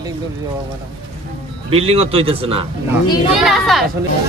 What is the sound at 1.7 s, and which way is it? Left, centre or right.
A man's voice, centre.